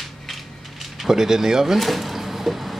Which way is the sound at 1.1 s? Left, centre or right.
Centre.